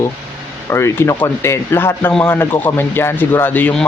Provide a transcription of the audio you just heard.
or kino-content, lahat ng mga nagko-comment dyan, sigurado yung